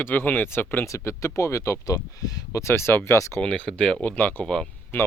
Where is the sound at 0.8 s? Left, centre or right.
Left.